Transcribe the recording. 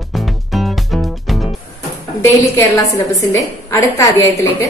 Daily Kerala സിലബസിന്റെ അടുത്ത അധ്യായത്തിലേക്ക്.